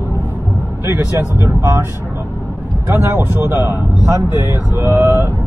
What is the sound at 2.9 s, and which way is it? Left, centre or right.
Speech, right.